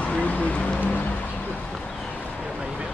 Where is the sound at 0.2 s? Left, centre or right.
Left.